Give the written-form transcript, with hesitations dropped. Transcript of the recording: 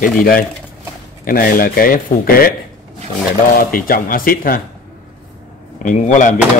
Cái gì đây? Cái này là cái phù kế dùng để đo tỷ trọng axit ha. Mình cũng có làm video.